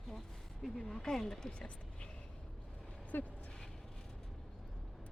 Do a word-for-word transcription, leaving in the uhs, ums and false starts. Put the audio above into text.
ఇది వంకాయ ఉందో తీసేస్తా.